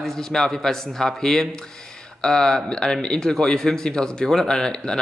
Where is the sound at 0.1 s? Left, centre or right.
Centre.